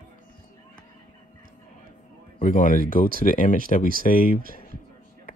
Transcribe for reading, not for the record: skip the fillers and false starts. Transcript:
We're going to go to the image that we saved.